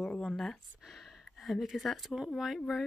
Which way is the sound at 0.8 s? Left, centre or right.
Centre.